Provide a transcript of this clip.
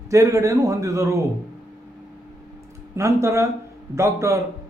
ತೇರ್ಗಡೆಯನ್ನು ಹೊಂದಿದರು. ನಂತರ ಡಾಕ್ಟರ್.